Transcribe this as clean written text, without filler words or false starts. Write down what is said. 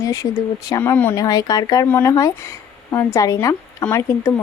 সিঁদুর উঠছে আমার মনে হয়। কার কার মনে হয় জানি না, আমার কিন্তু।